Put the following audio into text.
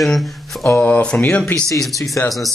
From UMPCs of 2006.